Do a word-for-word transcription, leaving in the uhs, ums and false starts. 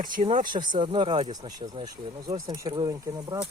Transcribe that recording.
Так чи інакше, все одно радісно, що знайшли. Ну, зовсім червивеньки не брати.